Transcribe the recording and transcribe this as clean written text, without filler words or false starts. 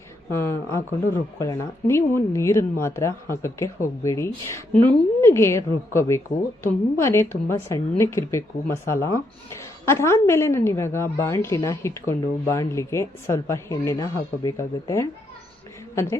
ಹಾಕ್ಕೊಂಡು ರುಬ್ಕೊಳ್ಳೋಣ. ನೀವು ನೀರನ್ನು ಮಾತ್ರ ಹಾಕೋಕ್ಕೆ ಹೋಗಬೇಡಿ, ನುಣ್ಣಗೆ ರುಬ್ಕೋಬೇಕು. ತುಂಬಾ ತುಂಬ ಸಣ್ಣಕ್ಕಿರಬೇಕು ಮಸಾಲ. ಅದಾದಮೇಲೆ ನಾನು ಇವಾಗ ಬಾಣಲಿನ ಇಟ್ಕೊಂಡು ಬಾಣಲಿಗೆ ಸ್ವಲ್ಪ ಎಣ್ಣೆನ ಹಾಕೋಬೇಕಾಗುತ್ತೆ. ಅಂದರೆ.